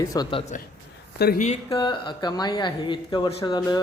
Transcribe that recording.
स्वतःच आहे. तर ही एक कमाई आहे. इतकं वर्ष झालं.